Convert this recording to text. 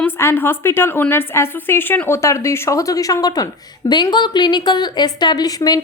And hospital owners association ও তার দুই সহযোগী সংগঠন বেঙ্গল ক্লিনিক্যাল এস্টাবলিশমেন্ট।